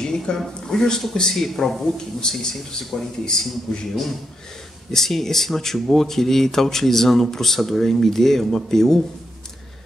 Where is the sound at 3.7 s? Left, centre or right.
Centre.